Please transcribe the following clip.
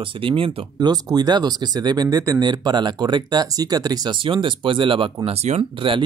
Procedimiento. Los cuidados que se deben de tener para la correcta cicatrización después de la vacunación.